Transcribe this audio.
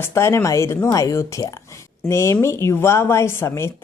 തലസ്ഥാനമായിരുന്നു അയോധ്യ. നേമി യുവാവായ സമയത്ത്.